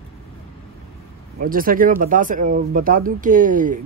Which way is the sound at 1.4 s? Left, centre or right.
Right.